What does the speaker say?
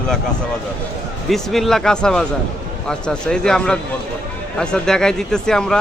কাঁচা বাজার। বিসমিল্লাহ কাঁচা বাজার। আচ্ছা আচ্ছা, এই যে আমরা আচ্ছা দেখাই দিতেছি আমরা।